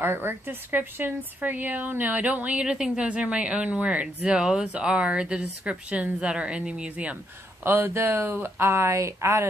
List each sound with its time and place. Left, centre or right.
0.0 s speech: right
7.6 s speech: right